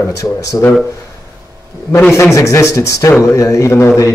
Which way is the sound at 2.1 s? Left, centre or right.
Left.